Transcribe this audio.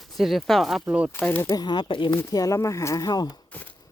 สิได้เฝ้าอัปโหลดไปเลยไปหาป้าเอ็มเทียแล้วมาหาเฮา